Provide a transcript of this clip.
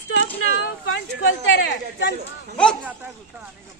Stop ना हो, पंच खोलते रहे। चल।